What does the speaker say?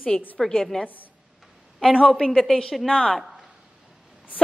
Seeks forgiveness and hoping that they should not.